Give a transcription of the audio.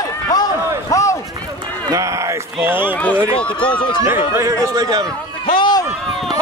Hold! Hold! Nice ball, buddy. The ball's always Hey, right here, this way, Gavin. Hold!